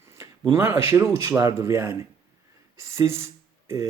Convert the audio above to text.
Bunlar aşırı uçlardır yani. Siz